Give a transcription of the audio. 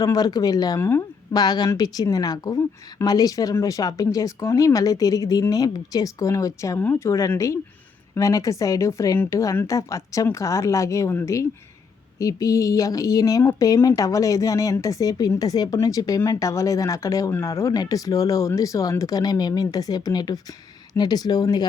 వరకు వెళ్ళాము. బాగా అనిపించింది నాకు. మల్లేశ్వరంలో షాపింగ్ చేసుకొని మళ్ళీ తిరిగి దీన్నే బుక్ చేసుకొని వచ్చాము. చూడండి, వెనక సైడు ఫ్రంట్ అంతా అచ్చం కార్ లాగే ఉంది. ఈయనేమో పేమెంట్ అవ్వలేదు అని ఇంతసేపు నుంచి పేమెంట్ అవ్వలేదు అని అక్కడే ఉన్నారు. నెట్ స్లోలో ఉంది. సో అందుకనే మేము ఇంతసేపు నెట్ స్లో ఉంది.